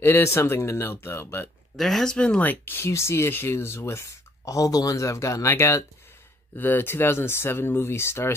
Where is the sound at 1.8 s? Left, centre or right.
Centre.